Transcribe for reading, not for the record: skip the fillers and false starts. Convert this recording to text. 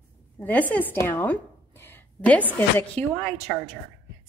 This is down. This is a QI charger.